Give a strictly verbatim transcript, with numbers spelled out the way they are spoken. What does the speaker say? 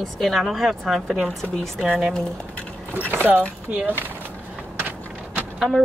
And I don't have time for them to be staring at me. So, yeah. I'm a